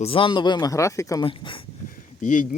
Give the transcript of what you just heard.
За новими графіками є дні.